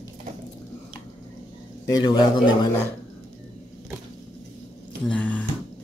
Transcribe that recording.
El lugar donde va la.